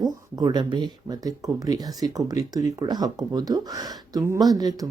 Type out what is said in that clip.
ಗೋಡಂಬಿ ಮತ್ತು ಕೊಬ್ಬರಿ, ಹಸಿ ಕೊಬ್ಬರಿ ತುರಿ ಕೂಡ ಹಾಕ್ಕೋಬೋದು. ತುಂಬ ಅಂದರೆ ತುಂಬ.